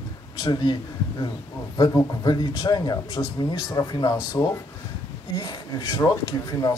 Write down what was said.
Czyli według wyliczenia przez ministra finansów ich środki finansowe.